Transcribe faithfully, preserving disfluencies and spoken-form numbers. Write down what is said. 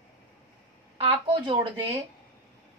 आ को जोड़ दे।